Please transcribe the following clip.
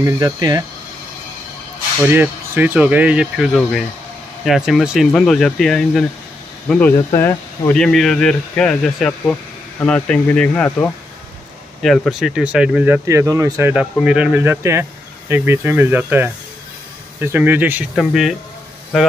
मिल जाते हैं। और ये स्विच हो गए, ये फ्यूज़ हो गए। यहाँ से मशीन बंद हो जाती है, इंजन बंद हो जाता है। और ये मिरर दे रखा है, जैसे आपको अनाज टैंक में देखना है तो ये helper seat side मिल जाती है, दोनों ही साइड आपको मिरर मिल जाते हैं, एक बीच में मिल जाता है। इसमें म्यूजिक सिस्टम भी लगा।